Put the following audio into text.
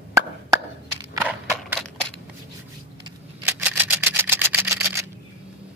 (no speech)